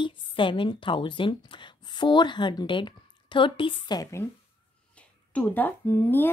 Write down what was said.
7,437 to the nearest.